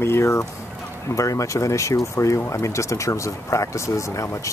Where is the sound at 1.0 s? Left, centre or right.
Left.